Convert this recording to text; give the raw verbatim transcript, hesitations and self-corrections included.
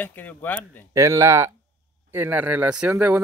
Que Dios guarde. En la, en la relación de una.